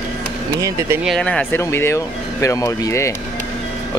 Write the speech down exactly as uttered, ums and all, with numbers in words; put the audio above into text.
Mi gente, tenía ganas de hacer un video, pero me olvidé.